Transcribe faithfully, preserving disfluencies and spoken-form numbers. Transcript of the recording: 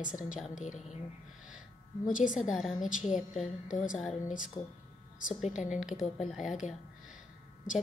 Sir अंजाम दे रही हूँ। मुझे इस अदारा में छः अप्रैल दो हज़ार उन्नीस को सुपरिटेंडेंट के तौर पर लाया गया। जब।